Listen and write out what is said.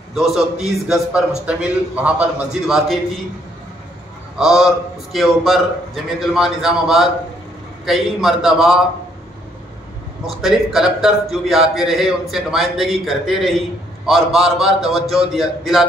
230 गज़ पर मुश्तमिल वहाँ पर मस्जिद वाक़ थी और उसके ऊपर जमीयत उलमा निज़ामाबाद कई मरतबा मुख्तलिफ़ कलेक्टर्स जो भी आते रहे उनसे नुमाइंदगी करते रही और बार बार तवज्जो दिलाते।